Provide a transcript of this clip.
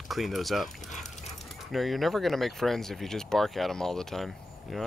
Clean those up. No, you're never going to make friends if you just bark at them all the time. You know,